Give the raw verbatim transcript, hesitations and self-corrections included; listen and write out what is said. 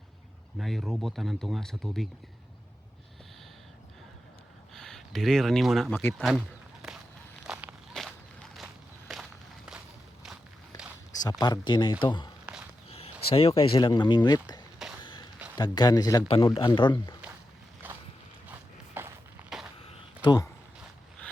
Nay robot anang tunga sa tubig. Diri ra nimo na makit-an sa parke na ito. Sayo kay silang namingwit. Daghan ni silang panud-an ron. To.